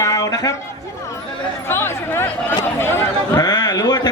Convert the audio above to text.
ล่านะครับ หรือว่าจะ